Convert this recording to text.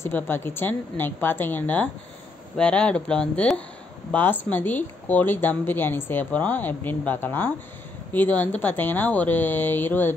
பாப்பா கிச்சன். இன்னைக்கு பார்த்தீங்கன்னா விற அடுப்பில் வந்து பாஸ்மதி கோழி தம் பிரியாணி செய்ய போகிறோம். எப்படின்னு பார்க்கலாம். இது வந்து பார்த்திங்கன்னா ஒரு 20